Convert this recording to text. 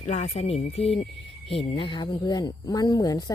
ราสนิมที่เห็นนะคะเพื่อนๆมันเหมือนส